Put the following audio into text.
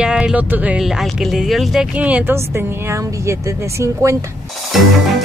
Ya el otro, al que le dio el de 500 tenía un billete de 50.